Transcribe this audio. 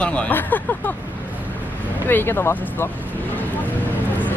하는 거 아니야? 왜 이게 더 맛있어?